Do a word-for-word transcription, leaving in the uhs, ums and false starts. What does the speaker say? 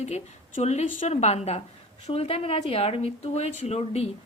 কি চল্লিশ জন বান্দা। সুলতান রাজিয়ার মৃত্যু হয়েছিল ডি।